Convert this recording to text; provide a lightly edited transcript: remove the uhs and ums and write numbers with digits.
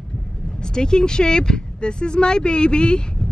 It's taking shape. This is my baby.